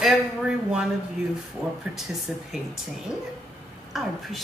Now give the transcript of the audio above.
Every one of you for participating. I appreciate.